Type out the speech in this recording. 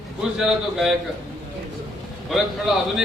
खुश झाला तो गायक. परत म्हणला, अजून.